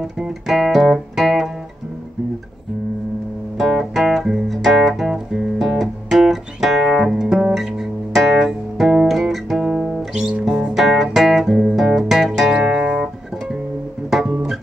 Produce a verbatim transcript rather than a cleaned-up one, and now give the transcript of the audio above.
(no speech)